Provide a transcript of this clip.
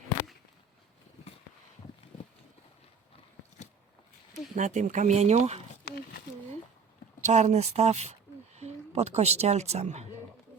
Na tym kamieniu Czarny Staw pod Kościelcem.